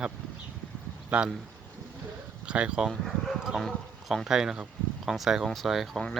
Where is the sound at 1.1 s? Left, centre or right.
Centre.